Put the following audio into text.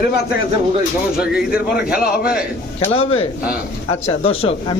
বাচ্চা কাছে ফুটাই, সমস্যা কি? ঈদের পরে খেলা হবে। খেলা হবে। হ্যাঁ। আচ্ছা দর্শক, আমি।